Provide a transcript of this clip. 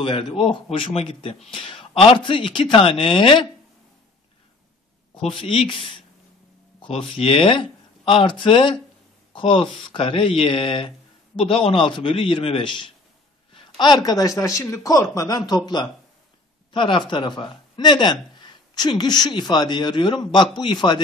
Verdi. Oh, hoşuma gitti. Artı 2 tane cos x cos y artı cos kare y. Bu da 16 bölü 25. Arkadaşlar, şimdi korkmadan topla. Taraf tarafa. Neden? Çünkü şu ifadeyi arıyorum. Bak, bu ifade.